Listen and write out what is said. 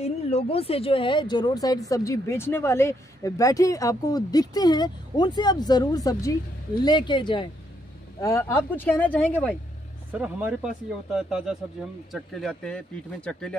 इन लोगों से जो है, जो रोड साइड सब्जी बेचने वाले बैठे आपको दिखते हैं, उनसे आप ज़रूर सब्जी लेके जाएं। आप कुछ कहना चाहेंगे भाई? सर, हमारे पास ये होता है, ताज़ा सब्जी हम चक के ले आते हैं, पीठ में चक के ले।